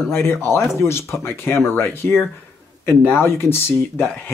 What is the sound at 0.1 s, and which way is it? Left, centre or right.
Speech, left.